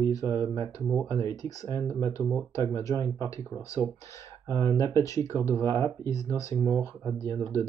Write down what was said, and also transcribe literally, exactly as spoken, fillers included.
With uh, Matomo Analytics and Matomo Tag Manager in particular. So an Apache Cordova app is nothing more at the end of the